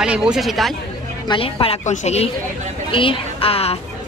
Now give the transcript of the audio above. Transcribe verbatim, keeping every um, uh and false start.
¿Vale? Buses y tal, ¿vale? Para conseguir ir a